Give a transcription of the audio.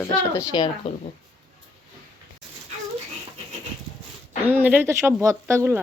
সাথে শেয়ার করব। এটা তো সব ভর্তাগুলা।